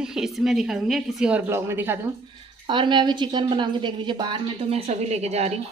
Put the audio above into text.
इसमें दिखा दूँगी, किसी और ब्लॉग में दिखा दूँ। और मैं अभी चिकन बनाऊंगी, देख लीजिए बाहर में तो मैं सभी लेके जा रही हूँ।